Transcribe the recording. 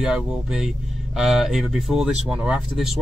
Will be either before this one or after this one.